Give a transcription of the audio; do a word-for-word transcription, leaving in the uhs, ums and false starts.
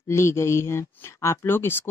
ली गई है। आप लोग इसको।